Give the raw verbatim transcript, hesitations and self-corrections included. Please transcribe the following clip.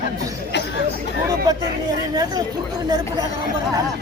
குடும்பத்தை எரிய நேரத்துல சுருக்கு நெருப்பு கேட்கறான் பாருங்க.